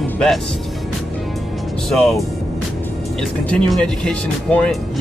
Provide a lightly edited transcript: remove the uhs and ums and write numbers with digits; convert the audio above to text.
Best. So, is continuing education important?